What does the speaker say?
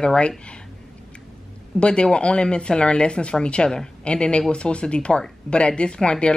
Right? But they were only meant to learn lessons from each other, and then they were supposed to depart. But at this point, they're